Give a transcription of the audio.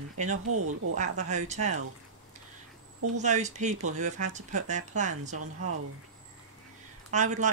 In a hall or at the hotel. All those people who have had to put their plans on hold. I would like